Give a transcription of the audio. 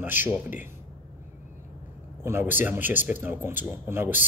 Una sho ɔp de. Una go si ɔmɔs rɛspɛkt una go kɔntrol. Una go si.